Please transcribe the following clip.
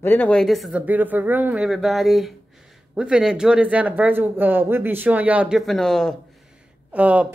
But anyway, this is a beautiful room, everybody. We finna enjoy this anniversary. We'll be showing y'all different.